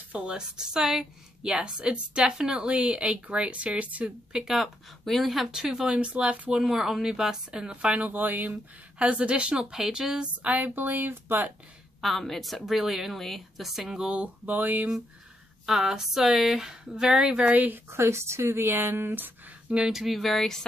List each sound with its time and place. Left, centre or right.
0.3 s a woman's voice: centre
4.3 s a woman's voice: centre
5.9 s speech: right
6.6 s a woman's voice: centre
8.1 s speech: right
12.0 s a woman's voice: centre; by 14.9 s right
15.6 s a woman's voice: centre; by 17.7 s right
17.8 s speech: right
19.9 s a woman's voice: centre